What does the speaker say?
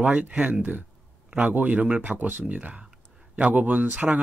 Right Hand라고 이름을 바꿨습니다. 야곱은 사랑하는